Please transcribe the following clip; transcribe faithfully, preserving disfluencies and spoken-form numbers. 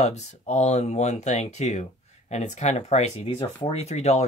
All in one thing too, and it's kind of pricey. These are forty-three dollars.